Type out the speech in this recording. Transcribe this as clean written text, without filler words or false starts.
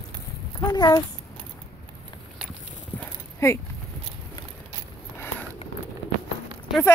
Come on, guys. Hey. Rufus.